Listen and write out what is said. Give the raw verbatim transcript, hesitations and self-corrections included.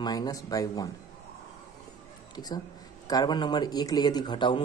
Minus by one, ठिक छ। Carbon number एकले यदि घटाउनु।